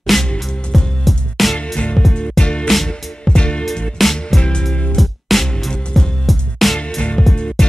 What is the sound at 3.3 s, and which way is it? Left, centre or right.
Music, left.